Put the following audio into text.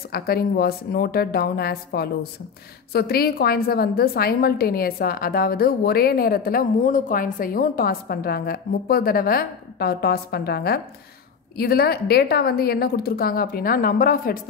Occurring was noted down as follows. So 3 காயின்ஸை வந்து சைமல்டேனியஸாக, அதாவது ஒரே நேரத்தில் 3 காயின்ஸையும் டாஸ் பண்ணுறாங்க. 30 தடவை டாஸ் பண்ணுறாங்க. இதில் டேட்டா வந்து என்ன கொடுத்துருக்காங்க அப்படின்னா, number of heads.